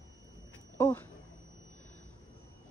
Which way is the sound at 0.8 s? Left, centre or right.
Centre.